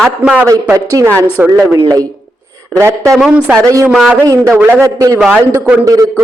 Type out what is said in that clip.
ஆத்மாவை பற்றி நான் சொல்லவில்லை. இரத்தமும் சதையுமாக இந்த உலகத்தில் வாழ்ந்து கொண்டிருக்கும்.